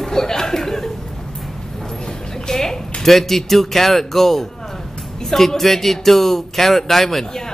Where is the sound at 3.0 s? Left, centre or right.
Centre.